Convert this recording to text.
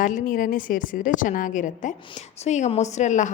Barley ನೀರನ್ನೇ ಸೇರಿಸಿದರೆ ಚೆನ್ನಾಗಿರುತ್ತೆ. ಸೊ ಈಗ ಮೊಸರೆಲ್ಲ.